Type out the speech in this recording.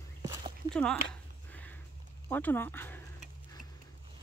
Cho nó. Quá cho nó.